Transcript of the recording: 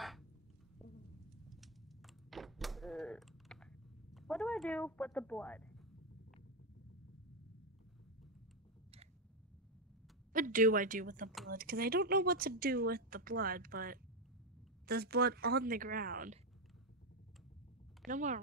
What do I do with the blood? What do I do with the blood? Because I don't know what to do with the blood, but there's blood on the ground. No more.